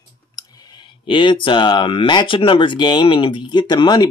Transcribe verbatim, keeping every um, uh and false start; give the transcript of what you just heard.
It's a match of numbers game, and if you get the money